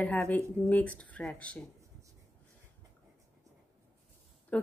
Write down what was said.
Having mixed fraction.